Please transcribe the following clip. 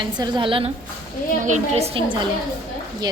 Answer झाला ना, मग इंटरेस्टिंग झाले. येस.